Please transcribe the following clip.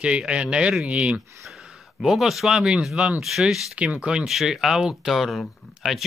Energii. Błogosławieństw wam wszystkim, kończy autor. A